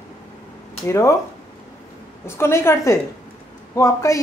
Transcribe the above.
Hero, उसको नहीं काटते, वो आपका ही।